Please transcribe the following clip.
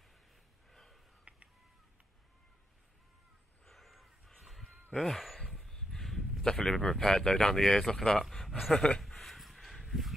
Yeah. Definitely been repaired though down the years, look at that.